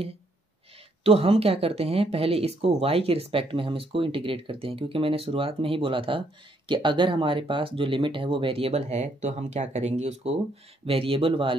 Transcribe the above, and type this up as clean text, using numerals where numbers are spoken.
तो हम क्या करते हैं, पहले इसको y के रिस्पेक्ट में हम इसको इंटीग्रेट करते हैं, क्योंकि मैंने शुरुआत में ही बोला था कि अगर हमारे पास जो लिमिट है वो वेरिएबल है तो हम क्या करेंगे, उसको वेरिएबल